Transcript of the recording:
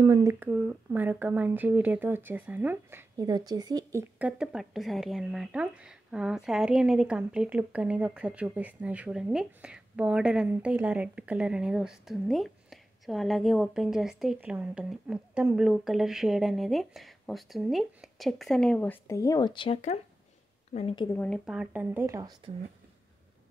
ముందుకు మరొక మంచి వీడియోతో వచ్చేసాను. ఇది వచ్చేసి ఇక్కత్ పట్టు శారీ అనమాట. శారీ అనేది కంప్లీట్ లుక్ అనేది ఒకసారి చూపిస్తున్నాను చూడండి. బార్డర్ అంతా ఇలా రెడ్ కలర్ అనేది వస్తుంది. సో అలాగే ఓపెన్ చేస్తే ఇట్లా ఉంటుంది. మొత్తం blue colour shade అనేది వస్తుంది. చెక్స్ అనేవి వస్తాయి. వచ్చాక మనకి ఇదిగోండి పార్ట్ అంతా ఇలా వస్తుంది.